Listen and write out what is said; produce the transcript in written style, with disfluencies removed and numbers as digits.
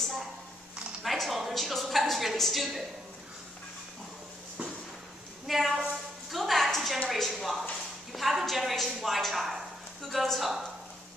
Said? And I told her, and she goes, well, that was really stupid. Now, go back to Generation Y. You have a Generation Y child who goes home.